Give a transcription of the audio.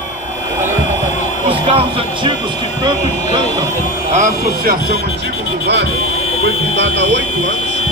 Os carros antigos que tanto encantam a Associação Antigos do Vale foi fundada há 8 anos.